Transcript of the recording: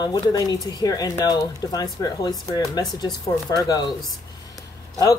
What do they need to hear and know? Divine Spirit, Holy Spirit, messages for Virgos.